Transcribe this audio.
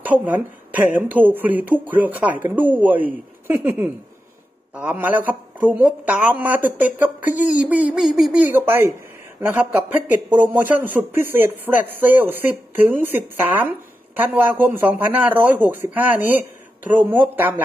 เท่านั้นแถมโทรฟรีทุกเครือข่ายกันด้วย ตามมาแล้วครับ TrueMove ตามมาติดๆครับขยี้บี้บี้บี้บี้เข้าไปนะครับกับแพ็กเกจโปรโมชั่นสุดพิเศษ Flash Sale 10 ถึง 13 ธันวาคม 2565 นี้ TrueMove ตามหลัง